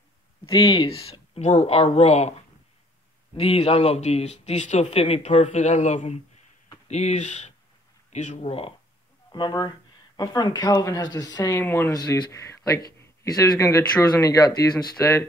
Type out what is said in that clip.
These are raw. These, I love these. These still fit me perfect. I love them. These raw. Remember, my friend Calvin has the same one as these. Like, he said he was going to get Trues and he got these instead.